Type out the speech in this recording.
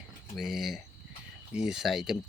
นี่ มีไส้